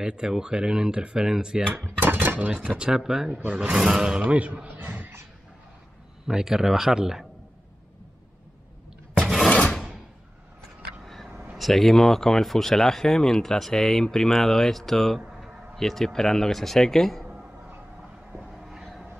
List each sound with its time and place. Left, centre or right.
0.0 s speech: centre
1.7 s cutlery: right
2.8 s speech: centre; by 4.6 s right
4.7 s a sound: right
6.2 s speech: centre
9.5 s filing: left
11.5 s speech: centre
18.6 s vehicle: centre